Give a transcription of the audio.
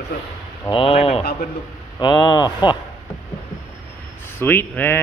Oh. I like the carbon look. Oh, huh. Sweet, man.